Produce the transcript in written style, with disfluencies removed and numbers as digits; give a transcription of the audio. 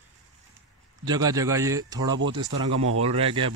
जगह जगह ये थोड़ा बहुत इस तरह का माहौल रह गया।